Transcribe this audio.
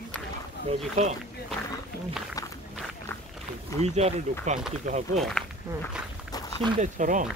여기서 의자를 놓고 앉기도 하고 침대처럼.